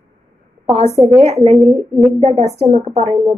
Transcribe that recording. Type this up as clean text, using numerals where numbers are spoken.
Pass away അല്ലെങ്കിൽ ലിക്ക് the dust എന്നൊക്കെ പറയുന്നത്.